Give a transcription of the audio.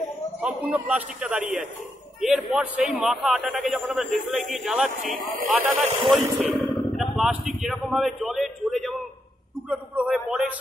সম্পূর্ণ প্লাস্টিকটা দাঁড়িয়ে যাচ্ছে। এরপর সেই মাখা আটাটাকে যখন আমরা দেশলাই দিয়ে জ্বালাচ্ছি, আটাটা জ্বলছে। এটা প্লাস্টিক যেরকমভাবে জ্বলে জ্বলে যেমন টুকরো টুকরো হয়ে পড়ে।